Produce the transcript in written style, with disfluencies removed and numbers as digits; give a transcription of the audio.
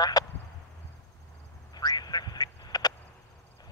316.